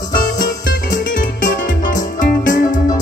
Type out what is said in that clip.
(no speech)